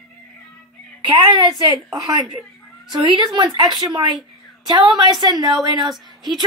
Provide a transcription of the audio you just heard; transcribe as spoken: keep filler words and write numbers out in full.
Karen had said a hundred. So he just wants extra money. Tell him I said no, and else he.